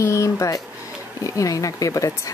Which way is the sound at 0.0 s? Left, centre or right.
Left.